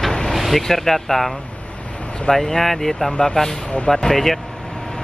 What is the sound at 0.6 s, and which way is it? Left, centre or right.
Speech, centre.